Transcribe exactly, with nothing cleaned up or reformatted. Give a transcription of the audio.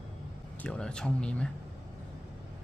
เกี่ยวอะไรกับช่องนี้ไหม